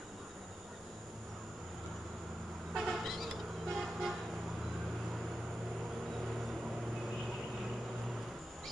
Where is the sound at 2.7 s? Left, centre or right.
Centre.